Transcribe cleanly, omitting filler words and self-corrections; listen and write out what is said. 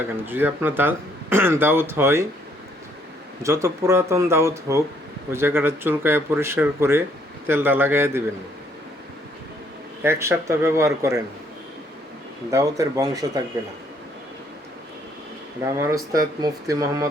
লাগান। যদি আপনার দাউদ হয়, যত পুরাতন দাউদ হোক, ওই জায়গাটা চুলকায় পরিষ্কার করে তেলটা লাগাইয়া দিবেন। এক সপ্তাহ ব্যবহার করেন, দাউদের বংশ থাকবে না। আমার উস্তাদ মুফতি মোহাম্মদ।